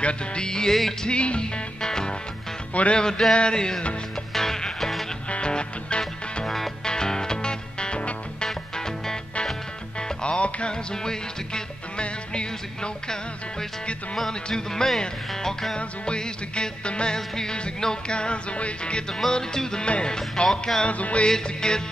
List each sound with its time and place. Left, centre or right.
0.0 s music: left
2.7 s music: left
3.0 s music: centre
5.3 s music: left
6.4 s music: centre
14.1 s music: centre; by 19.0 s left
19.1 s music: centre
20.9 s music: left
21.3 s music: centre